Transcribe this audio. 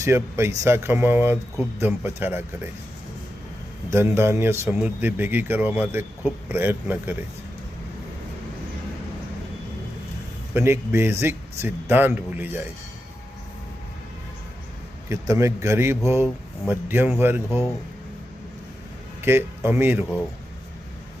પૈસા કમાવા ખૂબ ધમપછાડા કરે છે, ધન ધાન્ય સમૃદ્ધિ ભેગી કરવા માટે ખૂબ પ્રયત્ન કરે છે, પણ એક બેઝિક સિદ્ધાંત ભૂલી જાય છે કે તમે ગરીબ હો, મધ્યમ વર્ગ હો કે અમીર હો.